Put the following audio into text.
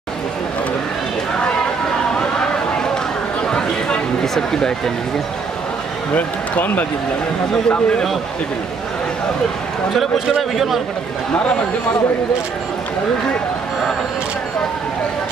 इनकी सबकी बैग लेना है क्या? कौन बाकी? चलो पुष्कर भाई विजुअल मारो फटाफट। मारा।